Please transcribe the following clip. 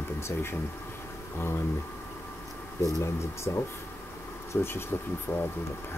Compensation on the lens itself. So it's just looking for all the little